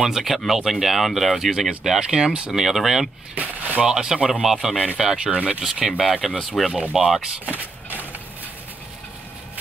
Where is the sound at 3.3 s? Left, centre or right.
Right.